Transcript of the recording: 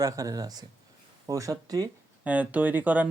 আকারের আছে। ঔষধটি তৈরি করার।